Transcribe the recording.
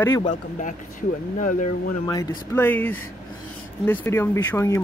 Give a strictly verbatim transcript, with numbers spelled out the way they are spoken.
Welcome back to another one of my displays. In this video, I'm going to be showing you